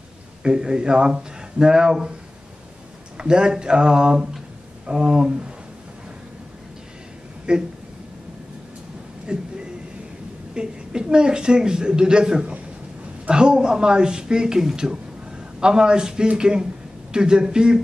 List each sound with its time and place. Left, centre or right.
0.4 s a woman's voice: right
3.2 s a woman's voice: right
7.5 s a woman's voice: right
9.3 s a woman's voice: right
10.5 s a woman's voice: centre